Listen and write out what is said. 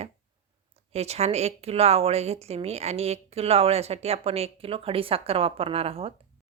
हे छान 1 किलो आवळे घेतले मी आणि 1 किलो आवळ्यासाठी आपण 1 किलो खडीसाखर वापरणार आहोत.